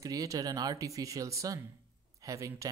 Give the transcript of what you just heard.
Created an artificial sun having.